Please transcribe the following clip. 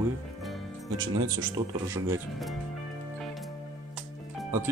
Вы начинаете что-то разжигать.